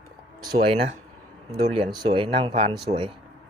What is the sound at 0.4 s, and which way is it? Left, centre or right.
Speech, centre.